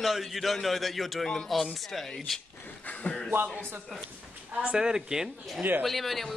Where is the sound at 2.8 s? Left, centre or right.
Left.